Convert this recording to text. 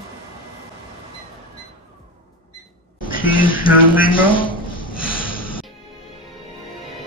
Can you hear me now?